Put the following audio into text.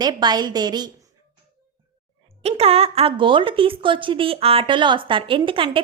బయలుదేరి ఇంకా ఆ గోల్డ్ తీసుకొచ్చింది ఆటోలో వస్తారు. ఎందుకంటే